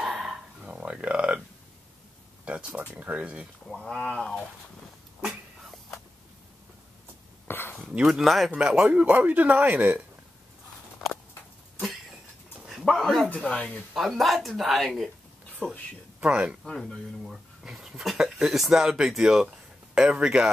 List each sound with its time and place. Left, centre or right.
0.1 s bow-wow: centre
0.6 s a sound: right
2.4 s speech: right
3.6 s speech: centre
5.2 s a sound: centre
7.4 s a sound: left
8.1 s speech: centre
8.5 s speech: centre
13.0 s speech: centre
13.3 s speech: left
13.9 s speech: centre
16.2 s speech: centre
16.6 s speech: centre
17.3 s speech: centre